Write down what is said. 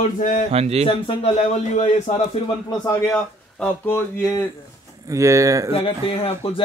है। हाँ जी। सैमसंग का लेवल you है ये सारा। फिर वन प्लस आ गया आपको, ये क्या कहते हैं आपको।